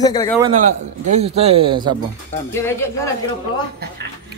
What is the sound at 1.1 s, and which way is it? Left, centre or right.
Speech, centre.